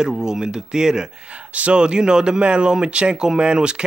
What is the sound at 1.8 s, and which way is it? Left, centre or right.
Speech, right.